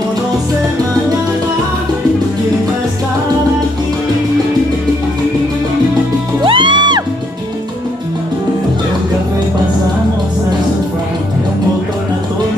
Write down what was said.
No sé mañana quién va a estar aquí. De un café pasamos al sofá, de un botón a todo.